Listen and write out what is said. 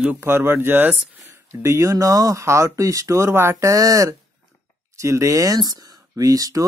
Look forward just. Do you know how to store water? Children, we store